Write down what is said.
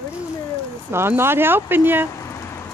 I'm not helping you.